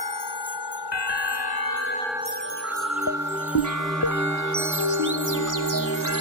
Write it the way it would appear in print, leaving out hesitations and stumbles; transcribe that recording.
(no speech)